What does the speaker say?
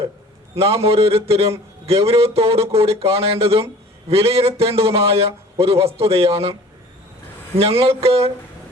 നാം ഓരോരുത്തരും ഗൗരവത്തോടു കൂടി കാണേണ്ടതും വിലയിരുത്തേണ്ടതുമായ ഒരു വസ്തുതയാണ്. ഞങ്ങൾക്ക്.